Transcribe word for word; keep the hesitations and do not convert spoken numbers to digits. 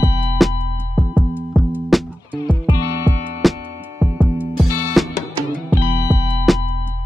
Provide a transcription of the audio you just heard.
(no speech)